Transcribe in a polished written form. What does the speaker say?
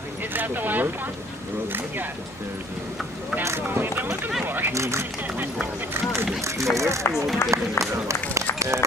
Is that the last one? Yes. That's what we've been looking for. What's the road to get in and out?